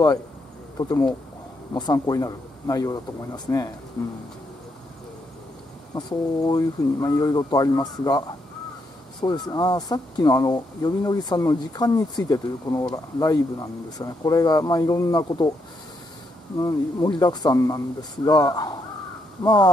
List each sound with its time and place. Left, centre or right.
0.7 s speech: centre
5.9 s speech: centre
9.2 s speech: centre
16.5 s speech: centre